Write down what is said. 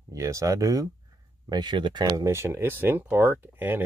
Yes, I do. Make sure the transmission is in park and